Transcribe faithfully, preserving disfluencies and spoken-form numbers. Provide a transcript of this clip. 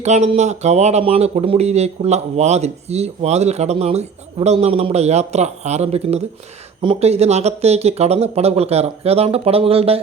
കാണുന്ന കവാടമാണ് കൊടുമുടിയിലേക്കുള്ള വാതിൽ. ഈ വാതിൽ കടന്നാണ് ഇവിടെ നിന്നാണ് നമ്മുടെ യാത്ര ആരംഭിക്കുന്നത്. നമുക്ക് ഇതിനകത്തേക്ക് കടന്ന് പടവുകൾ കയറാം. ഏതാണ്ട് പടവുകളുടെ.